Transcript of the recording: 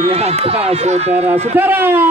Ternyata saudara-saudara.